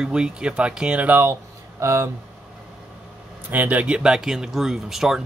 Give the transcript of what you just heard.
Week if I can at all, and get back in the groove. I'm starting